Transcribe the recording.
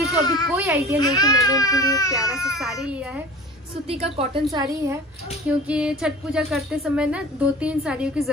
को अभी कोई आइडिया नहीं कि मैंने उनके लिए प्यारा सा साड़ी लिया है। सूती का कॉटन साड़ी है, क्योंकि छठ पूजा करते समय ना 2-3 साड़ियों की।